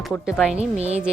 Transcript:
করতে পারিনি। মেয়ে যে।